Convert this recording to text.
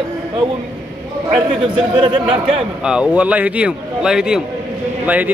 هو معرق بزنبره النهار كامل. والله يهديهم، الله يهديهم، الله يهديهم.